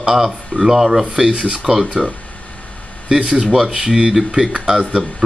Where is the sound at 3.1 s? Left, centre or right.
Centre.